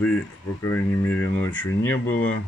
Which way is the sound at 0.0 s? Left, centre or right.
Centre.